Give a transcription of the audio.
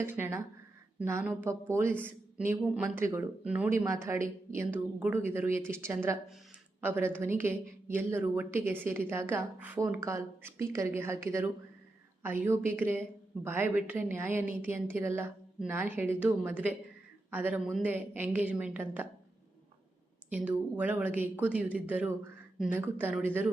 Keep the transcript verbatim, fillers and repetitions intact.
ವಿಚಕ್ಷಣ, ನಾನೊಬ್ಬ ಪೊಲೀಸ್, ನೀವು ಮಂತ್ರಿಗಳು, ನೋಡಿ ಮಾತಾಡಿ ಎಂದು ಗುಡುಗಿದರು ಯತೀಶ್ಚಂದ್ರ. ಅವರ ಧ್ವನಿಗೆ ಎಲ್ಲರೂ ಒಟ್ಟಿಗೆ ಸೇರಿದಾಗ ಫೋನ್ ಕಾಲ್ ಸ್ಪೀಕರ್ಗೆ ಹಾಕಿದರು. ಅಯ್ಯೋ ಬೀಗ್ರೆ, ಬಾಯಿ ಬಿಟ್ರೆ ನ್ಯಾಯ ನೀತಿ ಅಂತೀರಲ್ಲ, ನಾನು ಹೇಳಿದ್ದು ಮದುವೆ, ಅದರ ಮುಂದೆ ಎಂಗೇಜ್ಮೆಂಟ್ ಅಂತ ಎಂದು ಒಳೊಳಗೆ ಕುದಿಯುತ್ತಿದ್ದರೂ ನಗುತ್ತಾ ನುಡಿದರು.